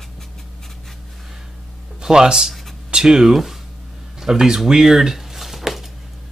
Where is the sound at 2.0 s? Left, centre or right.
Centre.